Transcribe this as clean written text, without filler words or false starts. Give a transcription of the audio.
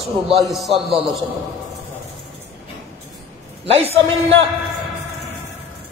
Rasulullah sallallahu alaihi wasallam. Laisa minna.